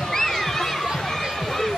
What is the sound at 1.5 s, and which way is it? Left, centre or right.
Run, centre.